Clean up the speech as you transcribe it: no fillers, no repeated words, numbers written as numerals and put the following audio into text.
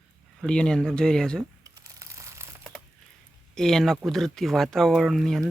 વિડીયોની અંદર જોઈ રહ્યા છો, એ એના કુદરતી વાતાવરણની અંદર.